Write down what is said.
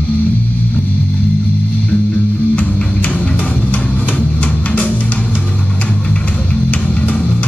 (no speech)